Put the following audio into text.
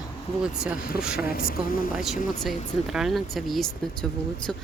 Вулиця Грушевського, ми бачимо, це є центральна, це в'їзд на цю вулицю.